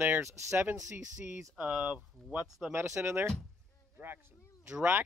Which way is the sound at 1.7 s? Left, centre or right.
Centre.